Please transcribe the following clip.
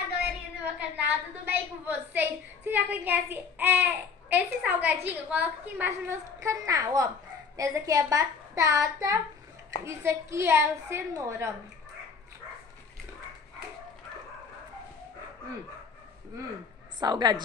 Galerinha do meu canal, tudo bem com vocês? Você já conhece esse salgadinho? Coloca aqui embaixo no meu canal, ó. Esse aqui é batata, isso aqui é cenoura. Salgadinho.